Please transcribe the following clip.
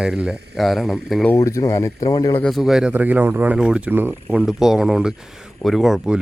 കാര്യമില്ല. കാരണം നിങ്ങൾ ഓടിച്ചു, കാരണം ഇത്ര വണ്ടികളൊക്കെ സുഖമായിട്ട് എത്ര കിലോമീറ്റർ വേണമെങ്കിലും ഓടിച്ചിട്ട് കൊണ്ട് പോകണോണ്ട് ഒരു കുഴപ്പമില്ല.